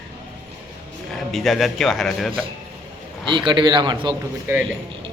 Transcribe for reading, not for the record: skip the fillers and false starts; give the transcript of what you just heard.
આ બીજા દાંત કેવા સારા છે દાદા. ઈ કઢવી નાખવાનું, શોખ ટુપીટ કરાવી લે.